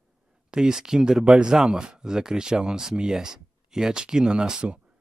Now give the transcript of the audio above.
«Ты из киндер-бальзамов!» — закричал он, смеясь. «И очки на носу.